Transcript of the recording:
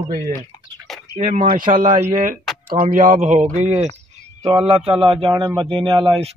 गई है ये माशाल्लाह, ये कामयाब हो गई है। तो अल्लाह ताला जाने मदीने वाला इस।